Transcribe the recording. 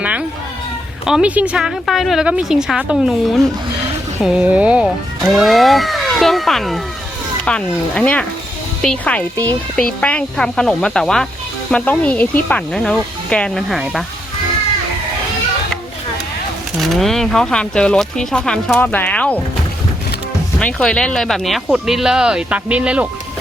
มั้ง อ๋อมีชิงช้าข้างใต้ด้วยแล้วก็มีชิงช้าตรงนู้น โห โอ้เครื่องปั่น ปั่นอันเนี้ยตีไข่ตีแป้งทำขนมมาแต่ว่ามันต้องมีไอ้ที่ปั่นด้วยนะลูกแกนมันหายปะ พ่อคามเจอรถที่ชอบคามชอบแล้ว ไม่เคยเล่นเลยแบบนี้ขุดดินเลย ตักดินเลยลูก